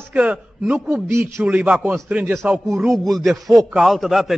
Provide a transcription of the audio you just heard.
Că nu cu biciul îi va constrânge sau cu rugul de foc ca altădată.